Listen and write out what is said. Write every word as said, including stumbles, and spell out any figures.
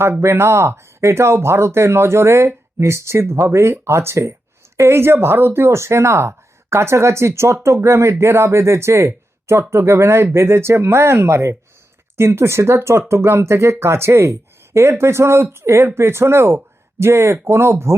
থাকবে না, এটাও ভারতের নজরে নিশ্চিতভাবেই আছে। এই যে ভারতীয় সেনা কাছাকাছি চট্টগ্রামে ডেরা বেঁধেছে, চট্টগ্রামে নাই, বেঁধেছে মায়ানমারে, কিন্তু সেটা চট্টগ্রাম থেকে কাছেই। এর পেছনেও এর পেছনেও যে কোনো।